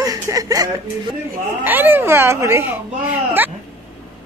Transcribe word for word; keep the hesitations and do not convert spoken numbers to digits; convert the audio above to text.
अरे बाप रे।